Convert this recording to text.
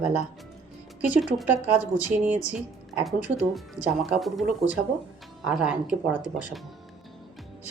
কিছু টুকটাক কাজ গুছিয়ে নিয়েছি, এখন শুধু জামা কাপড়গুলো গোছাবো আর রায়ানকে পড়াতে বসাবো।